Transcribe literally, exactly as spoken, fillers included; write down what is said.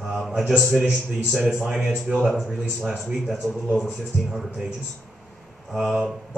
Um, I just finished the Senate Finance Bill that was released last week. That's a little over fifteen hundred pages. Uh,